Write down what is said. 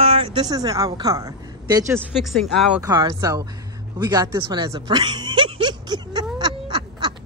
This isn't our car. They're just fixing our car, so we got this one as a prank.